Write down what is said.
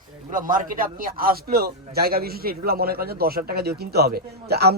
এগুলো মার্কেটে আপনি আসলেও জায়গা বিশেষে এগুলো মনে করেন যে 10,000 টাকা দিয়েও কিনতে হবে। তো আমরা।